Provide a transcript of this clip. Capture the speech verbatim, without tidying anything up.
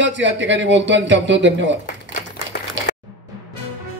या ठिकाणी बोलतो आणि थांबतो. धन्यवाद.